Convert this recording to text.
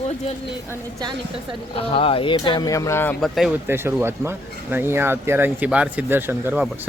ભોજનની અને ચાની પ્રસાદી તો. હા, એ મેં હમણાં બતાવ્યું જ તે શરૂઆતમાં. અને અહીંયા અત્યારે અહીંથી બહારથી જ દર્શન કરવા પડશે.